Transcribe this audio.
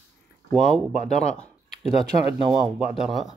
واو وبعد راء. إذا كان عندنا واو وبعد راء.